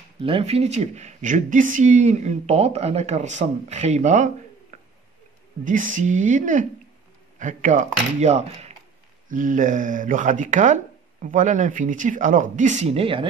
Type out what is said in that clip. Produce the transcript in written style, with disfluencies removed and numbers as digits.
L'infinitif. Je dessine une tente، أنا كنرسم خيمة. Dessine هكا هي le radical، voilà l'infinitif. Alors dessiner يعني.